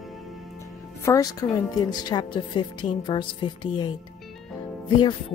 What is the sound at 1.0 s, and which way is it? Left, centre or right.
A woman's voice, centre.